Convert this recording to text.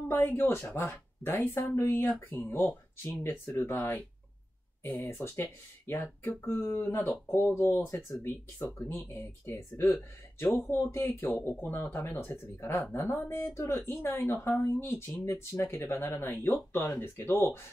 売業者は第三類医薬品を陳列する場合、そして薬局など構造設備規則に規定する情報提供を行うための設備から7メートル以内の範囲に陳列しなければならないよとあるんですけど、